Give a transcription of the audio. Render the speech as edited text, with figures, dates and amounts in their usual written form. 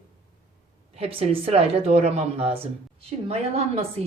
Hepsini sırayla doğramam lazım. Şimdi mayalanması